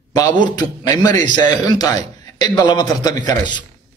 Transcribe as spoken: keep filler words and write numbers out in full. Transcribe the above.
Baabuurtu ay maraysaa ay xun tahay, cidba lama tartami karayso.